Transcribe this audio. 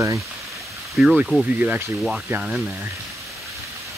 Thing. Be really cool if you could actually walk down in there.